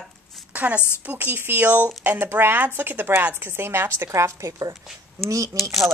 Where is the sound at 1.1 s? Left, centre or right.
Right.